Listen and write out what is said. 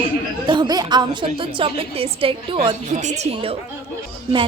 তবে আমসত্ত্বর চপের টেস্টটা একটু অদ্ভুতই ছিল।